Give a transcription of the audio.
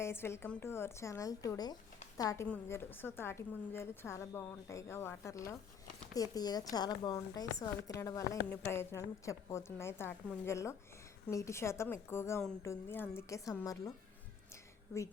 Guys, welcome to our channel. Today తాటి ముంజలు. So తాటి ముంజలు చాలా బాగుంటాయి, వాటర్లో తీయ తీయగా చాలా బాగుంటాయి. సో అవి తినడం వల్ల ఎన్ని ప్రయోజనాలు మీకు చెప్పబోతున్నాయి. తాటి ముంజల్లో నీటి శాతం ఎక్కువగా ఉంటుంది, అందుకే సమ్మర్లో వీటి.